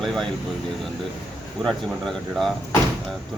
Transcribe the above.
நுழைவாயில் பகுதி வந்து ஊராட்சி மன்ற கட்டிடம், துணை.